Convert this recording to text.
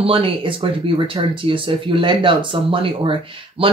Money is going to be returned to you. So if you lend out some money or money